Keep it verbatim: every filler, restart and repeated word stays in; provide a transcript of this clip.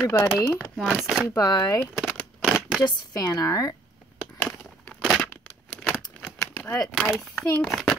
Everybody wants to buy just fan art, but I think